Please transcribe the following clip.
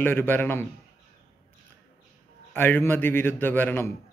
നല്ലൊരു ഭരണം, അഴിമതി വിരുദ്ധ ഭരണം.